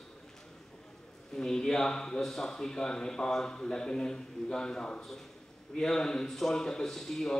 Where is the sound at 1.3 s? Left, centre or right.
Centre.